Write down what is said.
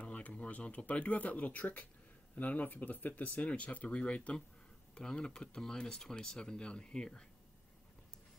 I don't like them horizontal, but I do have that little trick, and I don't know if you're able to fit this in or just have to rewrite them, but I'm going to put the minus 27 down here.